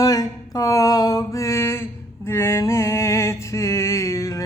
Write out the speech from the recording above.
তবে জেনেছিলে।